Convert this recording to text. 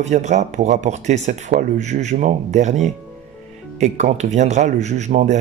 Reviendra pour apporter cette fois le jugement dernier. Et quand viendra le jugement dernier,